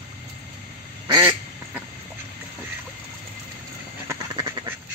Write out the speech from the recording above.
(no speech)